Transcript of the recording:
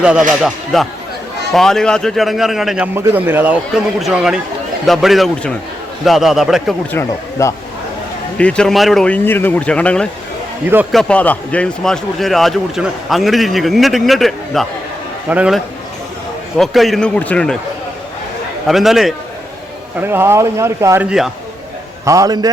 ഇതാ ഇതാ ഇതാ ഇതാ പാല് കാച്ച ചടങ്ങ് ഞമ്മക്ക് തന്നില്ല. അതാ ഒക്കെ ഒന്ന് കുടിച്ചു നോക്കാണി. ഇതാ ഇവിടെ ഇതാ കുടിച്ചണ്. ഇതാ അതാ അതാ ഇവിടെയൊക്കെ കുടിച്ചിട്ടുണ്ടോ. ഇതാ ടീച്ചർമാരിവിടെ ഒഴിഞ്ഞിരുന്ന് കുടിച്ചാ കണ്ടങ്ങൾ. ഇതൊക്കെ പാതാ ജെയിംസ് മാഷ് കുടിച്ചു, രാജു കുടിച്ചാണ്. അങ്ങോട്ട് തിരിഞ്ഞു ഇങ്ങോട്ട് ഇങ്ങോട്ട് ഇതാ കണ്ടങ്ങൾ ഒക്കെ ഇരുന്ന് കുടിച്ചിട്ടുണ്ട്. അപ്പം എന്തായാലും കണ്ടങ്ങൾ ഹാള് ഞാനൊരു കാര്യം ചെയ്യാം, ഹാളിന്റെ.